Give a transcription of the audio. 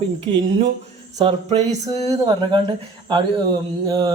എനിക്ക് ഇന്നു സർപ്രൈസ് എന്ന് പറഞ്ഞാണ്ട്.